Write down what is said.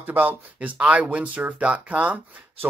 About is iwindsurf.com. So